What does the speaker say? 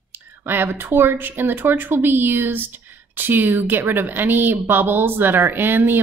I have a torch, and the torch will be used to get rid of any bubbles that are in the